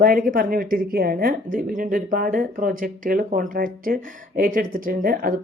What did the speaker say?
ദുബായിലേക്ക് പറഞ്ഞു വിട്ടിരിക്കുകയാണ്. വീണ്ടും ഒരുപാട് പ്രോജക്റ്റുകൾ കോൺട്രാക്റ്റ് ഏറ്റെടുത്തിട്ടുണ്ട്. അത്.